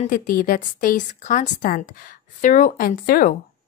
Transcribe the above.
Entity that stays constant through and through.